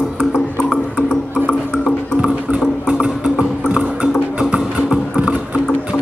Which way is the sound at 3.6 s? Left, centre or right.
Right.